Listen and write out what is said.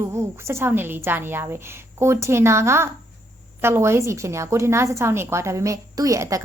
ဘူး16နှစ်လေးကြာနေတာပဲ။ကိုထင်တာကတလွဲစီဖြစ်နေတာ။ကိုထင်တာ16နှစ်ကွာ၊ဒါပေမဲ့သူ့ရဲ့အသက်က